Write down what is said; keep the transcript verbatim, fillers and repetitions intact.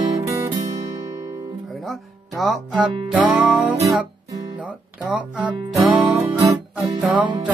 ဟုတ်ပြီနော် down up down up နော် down up down up up down.